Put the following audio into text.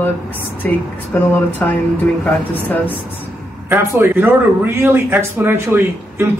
Books, spend a lot of time doing practice tests. Absolutely. In order to really exponentially improve